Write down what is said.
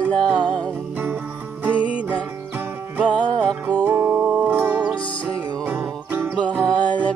Alam, di na ba ako sa'yo? Mahalaga.